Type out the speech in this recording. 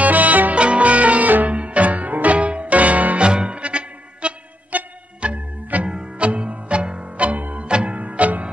(no speech)